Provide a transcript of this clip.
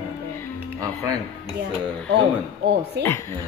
Ah, Frank. It's German. Oh, see?